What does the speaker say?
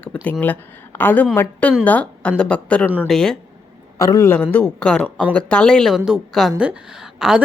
பார்த்தீங்களா, அது மட்டும்தான் அந்த பக்தரனுடைய அருளில் வந்து உட்காரும். அவங்க தலையில் வந்து உட்கார்ந்து அது.